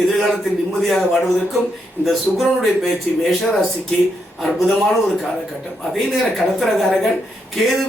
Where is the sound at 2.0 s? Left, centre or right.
Centre.